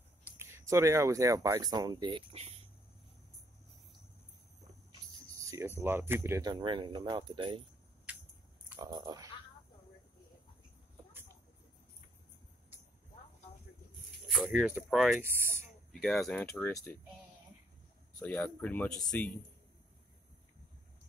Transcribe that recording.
So they always have bikes on deck. See, there's a lot of people that done renting them out today. So here's the price. If you guys are interested. So yeah, pretty much you see.